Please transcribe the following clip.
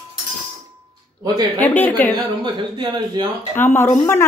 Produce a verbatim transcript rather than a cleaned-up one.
Okay, எப்படி இருக்கு? ரொம்ப ஹெல்த்தியான விஷயம். ஆமாம், ரொம்ப.